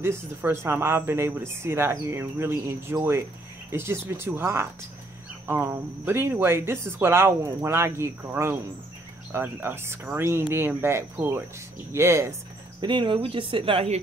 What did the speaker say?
This is the first time I've been able to sit out here and really enjoy it. It's just been too hot. But anyway, this is what I want when I get grown. A screened-in back porch. Yes. But anyway, we're just sitting out here.